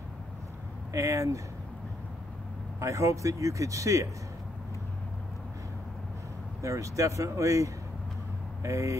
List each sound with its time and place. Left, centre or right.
0.9 s speech: right
2.8 s speech: right
6.6 s speech: right